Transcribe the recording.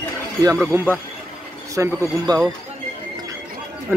यो हाम्रो गुम्बा, स्वयम्भूको गुम्बा हो।